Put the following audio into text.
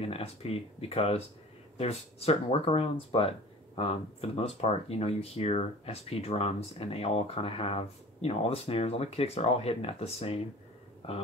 And the SP, because there's certain workarounds, but for the most part, you know, you hear SP drums and they all kind of have, you know, all the snares, all the kicks are all hitting at the same.